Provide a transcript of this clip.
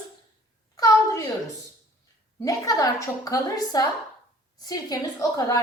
Kaldırıyoruz. Ne kadar çok kalırsa sirkemiz o kadar.